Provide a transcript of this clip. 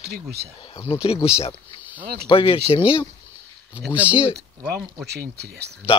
Внутри гуся. Внутри гуся. Отлично. Поверьте мне, в гусе... Это будет вам очень интересно. Да.